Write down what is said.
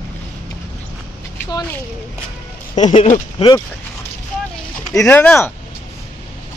कौन है ये? रुक रुक, इधर ना।